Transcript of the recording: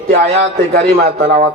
আয়াতে কারিমা তেলাওয়াত।